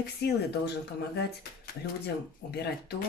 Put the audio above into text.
Силы должен помогать людям убирать то,